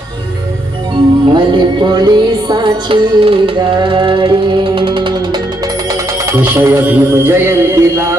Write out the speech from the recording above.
आली पोलिसाची गाडी, अशा या भीम जयंतीला.